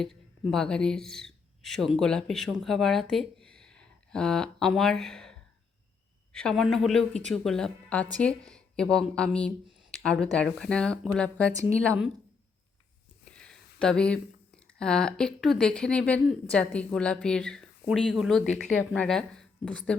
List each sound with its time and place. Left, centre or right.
0.0 s speech: centre
13.2 s speech: centre